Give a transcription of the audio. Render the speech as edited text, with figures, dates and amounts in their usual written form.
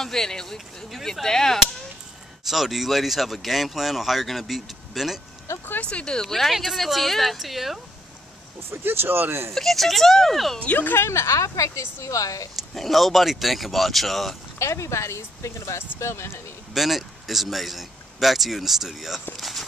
Bennett. We get down. So, do you ladies have a game plan on how you're going to beat Bennett? Of course we do. But I ain't giving it to you. That to you. Well, forget y'all then. Forget you too. You came to our practice, sweetheart. Ain't nobody thinking about y'all. Everybody's thinking about Spelman, honey. Bennett is amazing. Back to you in the studio.